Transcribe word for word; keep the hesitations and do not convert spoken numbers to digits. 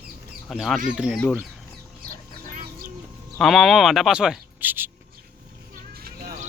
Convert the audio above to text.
અને આઠ લીટરની ડોલ. આમાં આમાં વાંઢા પાછો હોય.